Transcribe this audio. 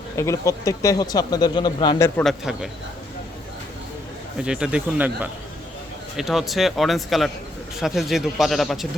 এগুলো প্রত্যেকটাই হচ্ছে আপনাদের জন্য ব্র্যান্ডের প্রোডাক্ট থাকবে। এই যে এটা দেখুন না একবার, এটা হচ্ছে অরেঞ্জ কালার সাথে যে দোপাট্টাটা পাচ্ছে।